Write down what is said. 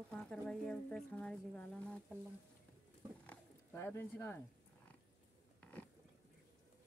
कहाँ करवाई है ऊपर हमारी जुगाला ना पल्लम। कहाँ है प्रिंस, कहाँ है?